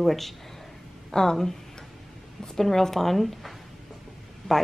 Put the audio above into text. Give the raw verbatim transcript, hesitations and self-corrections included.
Which, um, it's been real fun. Bye.